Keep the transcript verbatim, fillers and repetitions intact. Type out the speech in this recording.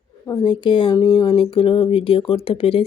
অনেকে আমি অনেকগুলো ভিডিও করতে পেরেছি।